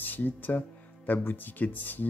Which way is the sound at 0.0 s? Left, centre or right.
Left.